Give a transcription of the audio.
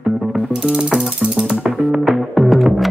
(no speech)